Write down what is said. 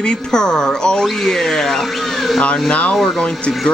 Purr. Oh yeah. Now we're going to